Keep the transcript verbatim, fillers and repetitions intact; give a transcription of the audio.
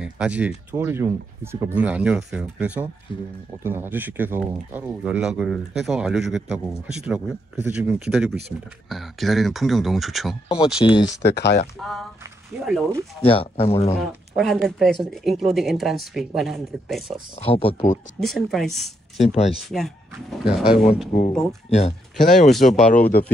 아직 tourism office가 문을 안 열었어요. 그래서 지금 어떤 아저씨께서 따로 연락을 해서 알려주겠다고 하시더라고요. 그래서 지금 기다리고 있습니다. 아, 기다리는 풍경 너무 좋죠. How much is the kayak? Uh, you alone? Yeah, I'm alone. Uh, four hundred pesos, including entrance fee, one hundred pesos. How about boat? The same price. Same price. Yeah. Yeah, I want to go. Boat? Yeah. Can I also borrow the